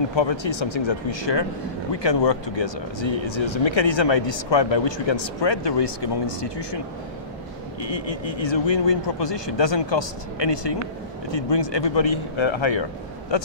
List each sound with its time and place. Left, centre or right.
0.1 s speech: left
7.8 s speech: left